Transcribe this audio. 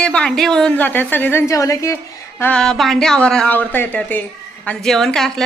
भांडी होऊन जाते, सगळेजण जेवले की भांडी आवरता येते ते. आणि जेवण काय असलं.